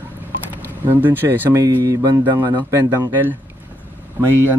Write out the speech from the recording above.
Nandun siya eh, sa may bandang ano, Pendangkel. May ano.